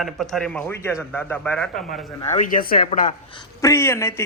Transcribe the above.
અને પથારીમાં હોઈ ગયા છે અને દાદા બહાર આટા મારે છે અને આવી જશે આપણા પ્રિય નૈતિક.